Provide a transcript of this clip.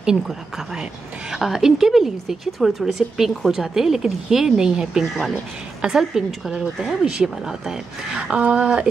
इनको रखा हुआ है। इनके भी लीव्स देखिए थोड़े थोड़े से पिंक हो जाते हैं, लेकिन ये नहीं है पिंक वाले। असल पिंक जो कलर होता है वो ये वाला होता है।